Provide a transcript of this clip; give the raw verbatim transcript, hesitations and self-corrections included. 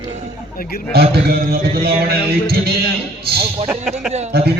ಆಟಗಾರರ ಬದಲಾವಣೆ ಏಯ್ಟೀನ್. ಹದಿನೆಂಟು.